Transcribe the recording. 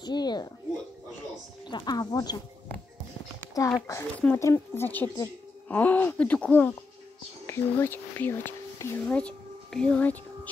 Где? Вот, пожалуйста. А, вот же. Так, смотрим за четверть. А, это как? 5, 5, 5, 5.